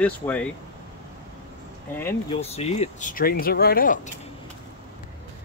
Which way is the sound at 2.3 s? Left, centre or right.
Centre.